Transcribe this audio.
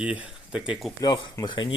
І таке купляв механічне.